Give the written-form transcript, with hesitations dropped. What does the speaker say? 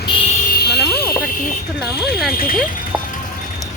మనము ఒకటి తీసుకున్నాము ఇలాంటిది.